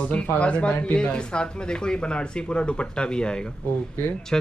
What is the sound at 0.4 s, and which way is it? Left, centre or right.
Speech, left.